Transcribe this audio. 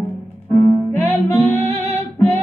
Got myself.